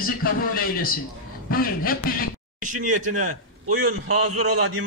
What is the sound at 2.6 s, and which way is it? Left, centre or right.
Speech, right.